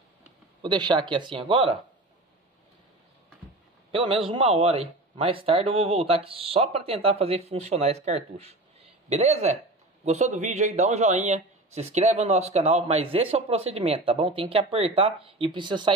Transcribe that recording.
Vou deixar aqui assim agora. Pelo menos uma hora aí. Mais tarde eu vou voltar aqui só para tentar fazer funcionar esse cartucho. Beleza? Gostou do vídeo aí? Dá um joinha, se inscreve no nosso canal. Mas esse é o procedimento, tá bom? Tem que apertar e precisa sair.